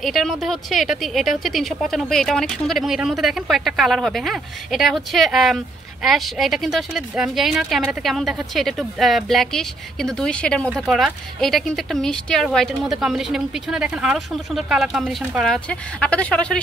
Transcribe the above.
এটার মধ্যে হচ্ছে এটা হচ্ছে 395। এটা অনেক সুন্দর এবং এটার মধ্যে দেখেন কয়েকটা কালার হবে। হ্যাঁ, এটা হচ্ছে অ্যাশ, এটা কিন্তু আসলে আমি জানি না ক্যামেরাতে কেমন দেখাচ্ছে, এটা একটু ব্ল্যাকিশ কিন্তু দুই শেডের মধ্যে করা। এটা কিন্তু একটা মিষ্টি আর হোয়াইটের মধ্যে কম্বিনেশন এবং পিছনে দেখেন আরও সুন্দর সুন্দর কালার কম্বিনেশন করা আছে। আপনাদের সরাসরি।